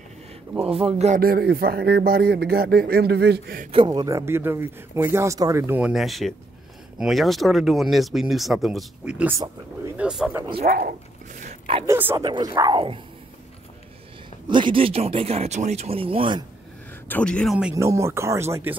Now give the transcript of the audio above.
Motherfucker got that and fired everybody at the goddamn M division. Come on now, BMW. When you all started doing that shit, when you all started doing this, we knew something was wrong. I knew something was wrong. Look at this joint. They got a 2021. Told you they don't make no more cars like this.